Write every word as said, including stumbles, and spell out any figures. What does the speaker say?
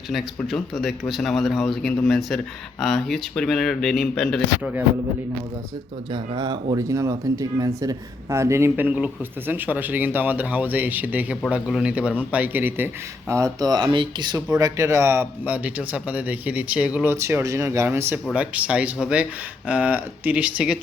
Export zone. তো দেখতে পাচ্ছেন, আমাদের হাউসে কিন্তু মেন্সের হিউজ পরিমাণের ডেনিম প্যান্টের stock available in house আছে। তো যারা অরিজিনাল অথেন্টিক মেন্সের ডেনিম প্যান্টগুলো খুঁজতেছেন, সরাসরি কিন্তু আমাদের হাউসে এসে দেখে প্রোডাক্টগুলো নিতে পারবেন পাইকারিতে। তো আমি কিছু প্রোডাক্টের ডিটেলস আপনাদের দেখিয়ে দিচ্ছি। এগুলো হচ্ছে অরিজিনাল গার্মেন্টসের প্রোডাক্ট। সাইজ হবে তিরিশ থেকে।